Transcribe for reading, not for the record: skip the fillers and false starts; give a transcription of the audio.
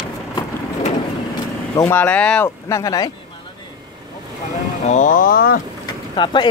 ลงมาแล้วนั่งคันไหน อ๋อ ขับพระเอก